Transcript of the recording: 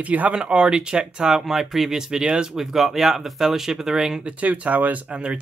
If you haven't already checked out my previous videos, we've got the Art of the Fellowship of the Ring, the Two Towers, and the